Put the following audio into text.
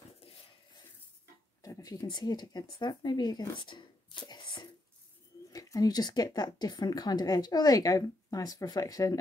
I don't know if you can see it against that, maybe against this. And you just get that different kind of edge. Oh, there you go. Nice reflection.